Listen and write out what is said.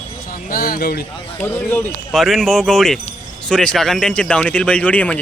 गवडी. परवीन भाऊ गवडे, सुरेश काका त्यांची दावणीतील बैलजोडी आहे म्हणजे.